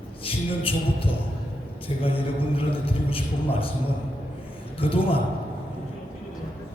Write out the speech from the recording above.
신년 초부터 제가 여러분들한테 드리고 싶은 말씀은 그동안